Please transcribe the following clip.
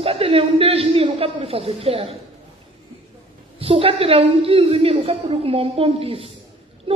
Ka tene un 10 mil, u ka pudi fasi fera. Si u ka tira un 15 mil, u ka pudi kume un bon pis. No